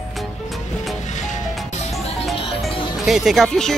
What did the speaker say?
Okay, take off your shoes.